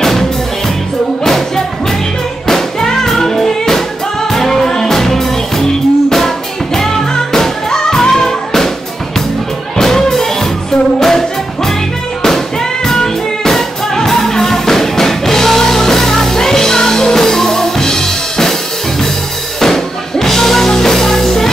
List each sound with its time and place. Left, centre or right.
2.4 s music: centre
9.8 s music: centre
12.8 s music: centre
19.6 s music: centre